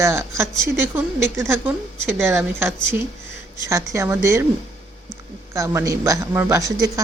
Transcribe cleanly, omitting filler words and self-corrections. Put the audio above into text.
খাচ্ছি, দেখুন, দেখতে থাকুন, ছেলে আর আমি খাচ্ছি। সাথে আমাদের মানে আমার বাসায় যে।